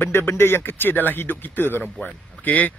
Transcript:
Benda-benda yang kecil dalam hidup kita, tuan-tuan puan. Okey.